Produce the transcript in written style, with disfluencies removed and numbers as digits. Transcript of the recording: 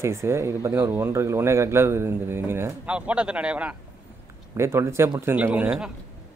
Size. இது பார்த்தீங்கன்னா ஒரு 1.5 கிலோ, 1.25 கிலோ இருந்தது மீன். நான் ஃபோட்டோ தரேன். அப்படியே தொடர்ச்சியாக பிடிச்சிருந்த மீன்.